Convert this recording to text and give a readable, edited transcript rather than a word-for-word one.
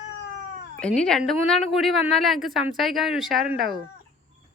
ഇനി രണ്ട് മൂന്നാളും കൂടി വന്നാലേ എനിക്ക് സംസാരിക്കാൻ ഒരു ഉഷാറുണ്ടാവൂ.